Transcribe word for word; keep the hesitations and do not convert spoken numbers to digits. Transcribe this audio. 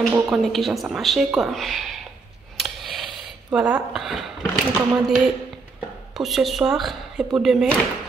Bon, konnen ki jan sa mache, quoi. Voilà, j'ai commandé pour ce soir et pour demain.